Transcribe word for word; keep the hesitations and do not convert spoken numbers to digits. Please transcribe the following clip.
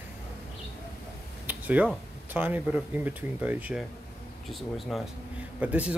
So yeah, tiny bit of in-between beige here, which is always nice. But this is